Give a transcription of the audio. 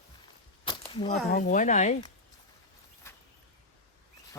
มึงเอาทองกูไว้ไหน